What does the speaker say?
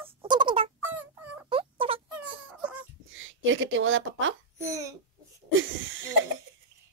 ¿Quién te pintó? ¿Quién fue? ¿Quieres que te voy a papá?